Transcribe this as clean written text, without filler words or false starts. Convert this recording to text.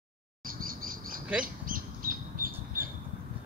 Okay.